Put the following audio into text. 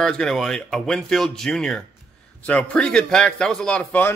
Card's going to a Winfield Jr. So pretty good packs. That was a lot of fun.